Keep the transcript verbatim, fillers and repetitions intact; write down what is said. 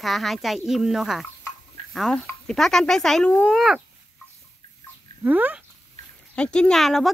ค่ะหายใจอิ่มเนาะค่ะ เอาสิพากันไปใส่ลูก หืม ให้กินยาเราบ่